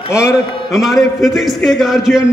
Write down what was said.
और हमारे फिजिक्स के गार्जियन।